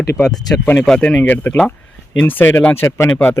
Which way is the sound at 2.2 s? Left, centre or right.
Left.